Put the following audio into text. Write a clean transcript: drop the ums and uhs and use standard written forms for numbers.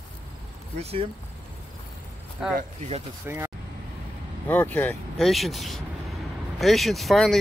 You see him? You got this thing on? Okay, patience. Patience finally.